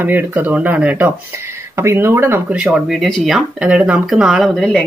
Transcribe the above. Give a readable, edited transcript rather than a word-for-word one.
സമയം എടുക്കുന്നതുകൊണ്ടാണ് കേട്ടോ. അപ്പൊ ഇന്നുകൂടെ നമുക്കൊരു ഷോർട്ട് വീഡിയോ ചെയ്യാം. എന്നിട്ട് നമുക്ക് നാളെ മുതൽ.